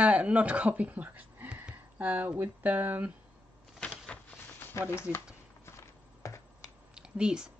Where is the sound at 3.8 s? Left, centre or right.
Left.